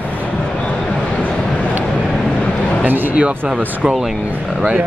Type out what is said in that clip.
And you also have a scrolling, right?